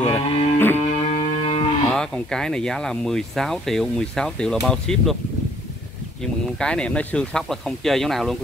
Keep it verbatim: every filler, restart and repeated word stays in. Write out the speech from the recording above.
Đó, con cái này giá là mười sáu triệu, mười sáu triệu là bao ship luôn. Nhưng mà con cái này em nói xương sóc là không chơi chỗ nào luôn.